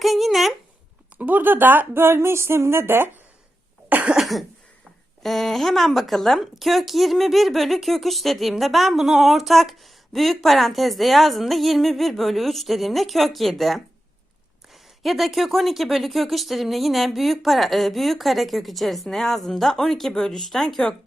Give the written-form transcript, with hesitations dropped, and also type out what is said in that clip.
Bakın yine burada da bölme işleminde de hemen bakalım. Kök 21 bölü kök 3 dediğimde ben bunu ortak büyük parantezde yazdığımda 21 bölü 3 dediğimde kök 7. Ya da kök 12 bölü kök 3 dediğimde yine büyük karekök içerisinde yazdığımda 12 bölü 3'ten kök